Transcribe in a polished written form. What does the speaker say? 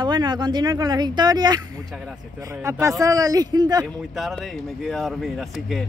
Bueno, a continuar con la victoria. Muchas gracias, estoy reventado. A pasarla lindo. Es muy tarde y me quedé a dormir, así que.